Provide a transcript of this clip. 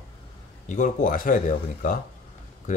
이걸 꼭 아셔야 돼요. 그러니까.